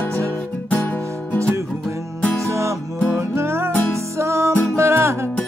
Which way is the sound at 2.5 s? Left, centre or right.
Right.